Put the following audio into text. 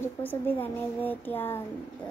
Kusubira neve.